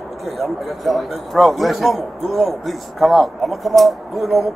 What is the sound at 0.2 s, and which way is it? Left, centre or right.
A man's voice, centre.